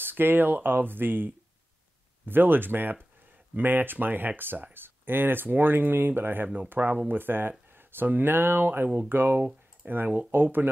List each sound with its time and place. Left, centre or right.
0.0 s speech: right